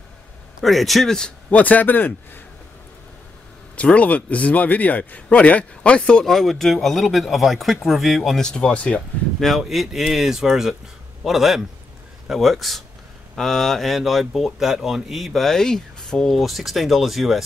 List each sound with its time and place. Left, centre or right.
0.6 s speech: centre
1.5 s a man's voice: left
3.7 s a man's voice: left
6.2 s speech: centre
8.4 s speech: centre
9.4 s speech: centre
16.3 s speech: centre